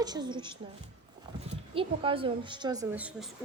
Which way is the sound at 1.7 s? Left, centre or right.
Centre.